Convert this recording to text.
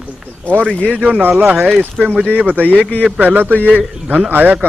और ये जो नाला है इस पे मुझे ये बताइए कि ये पहला तो ये धन आया कहाँ?